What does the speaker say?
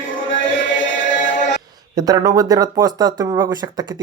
मित्रांनो, मंदिरात पोहोचता तुम्ही बघू शकता किती.